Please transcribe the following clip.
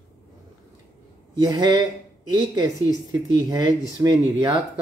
यह एक ऐसी स्थिति है जिसमें निर्यात का।